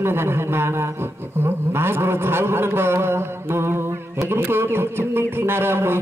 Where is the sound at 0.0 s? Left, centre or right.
Right.